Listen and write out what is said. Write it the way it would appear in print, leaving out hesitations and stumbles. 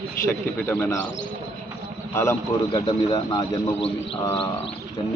శక్తిపీఠమైన ఆలంపూరు గడ్డ మీద నా జన్మభూమి.